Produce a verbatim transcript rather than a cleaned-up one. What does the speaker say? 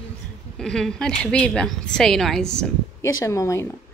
الحبيبة تساينو عزم يا شا ماماينو.